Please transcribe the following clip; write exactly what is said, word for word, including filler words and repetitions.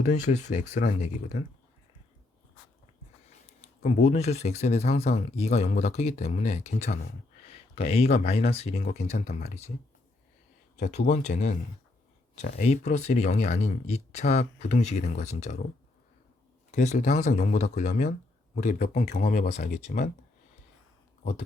모든 실수 x라는 얘기거든. 그럼 모든 실수 x에 대해서 항상 이가 영보다 크기 때문에 괜찮아. 그러니까 a가 마이너스 일인 거 괜찮단 말이지. 자, 두 번째는 자, a 플러스 일이 영이 아닌 이 차 부등식이 된 거야, 진짜로. 그랬을 때 항상 영보다 크려면 우리가 몇 번 경험해봐서 알겠지만 어떻게